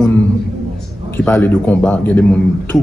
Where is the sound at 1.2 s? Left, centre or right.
Centre.